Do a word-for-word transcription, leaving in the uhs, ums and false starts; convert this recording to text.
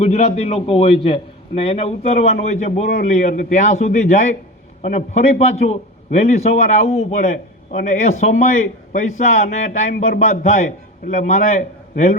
ગુજરાતી લોકો હોય છે અને એને ઉતરવાનું હોય છે બોરોલી, એટલે ત્યાં સુધી જાય અને ફરી પાછું વહેલી સવારે આવવું પડે અને એ સમય, પૈસા અને ટાઈમ બરબાદ થાય. એટલે મારે રેલવે.